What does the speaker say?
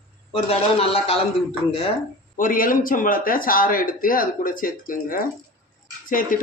ஒரு தடவை நல்லா கலந்து விட்டுருங்க. ஒரு எலுமிச்சம்பழத்தை சாறை எடுத்து அது கூட சேர்த்துக்கோங்க. சேர்த்துட்டு.